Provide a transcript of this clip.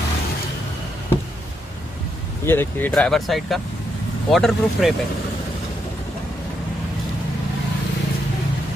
ये देखिए driver side का वाटरप्रूफ रैप है।